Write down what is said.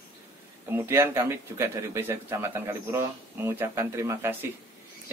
Kemudian kami juga dari UPZ Kecamatan Kalipuro mengucapkan terima kasih.